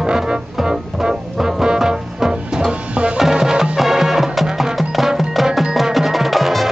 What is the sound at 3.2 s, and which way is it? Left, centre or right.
Music, centre.